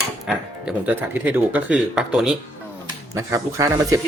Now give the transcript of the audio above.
อ่ะเดี๋ยวผมจะสาธิตให้ดูก็คือปลั๊กตัวนี้ นะครับ ลูกค้านำมาเสียบที่